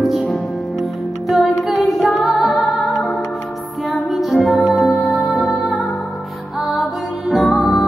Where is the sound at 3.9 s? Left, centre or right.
Centre.